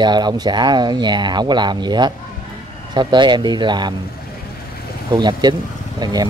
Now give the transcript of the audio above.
Giờ ông xã ở nhà không có làm gì hết. Sắp tới em đi làm thu nhập chính là ngày.